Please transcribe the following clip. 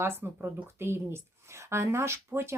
Власну продуктивність. Наш потяг.